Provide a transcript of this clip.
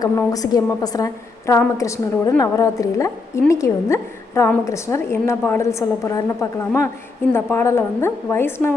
நான் உங்கள் சுகி அம்மா பேசுகிறேன். ராமகிருஷ்ணரோட நவராத்திரியில் இன்றைக்கி வந்து ராமகிருஷ்ணர் என்ன பாடல் சொல்ல போகிறாருன்னு பார்க்கலாமா? இந்த பாடலை வந்து வைஷ்ணவ